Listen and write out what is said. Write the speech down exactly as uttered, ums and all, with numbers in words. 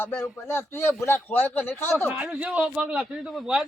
બે ઉપર લે, તું એ ભૂલા ખોય કે નહીં ખાતો? ખાલું છે પગ લખડી તો ભોય.